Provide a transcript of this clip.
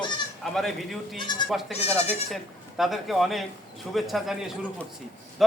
আমার এই ভিডিওটি পাশ থেকে যারা দেখছেন তাদেরকে অনেক শুভেচ্ছা জানিয়ে শুরু করছি।